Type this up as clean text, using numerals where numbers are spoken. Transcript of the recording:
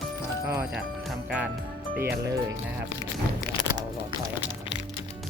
เราก็จะทำการเปลี่ยนเลยนะครับเอาหลอดไฟออกมา